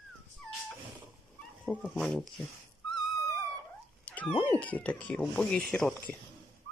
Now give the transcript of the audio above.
Ой, как маленькие. Такие маленькие такие, убогие сиротки.